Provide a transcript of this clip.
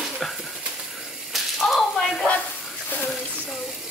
Oh my God. So.